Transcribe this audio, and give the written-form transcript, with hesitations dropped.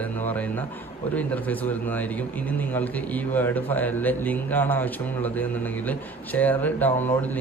എന്ന് പറയുന്ന ഒരു ഇന്റർഫേസ് വരുന്നതായിരിക്കും. ഇനി നിങ്ങൾക്ക് ഈ വേർഡ് ഫയലിലെ ലിങ്കാണ് ആവശ്യമുള്ളത് എന്നുണ്ടെങ്കിൽ ഷെയർ ഡൗൺലോഡ്.